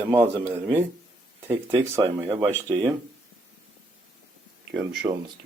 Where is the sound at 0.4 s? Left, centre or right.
Centre.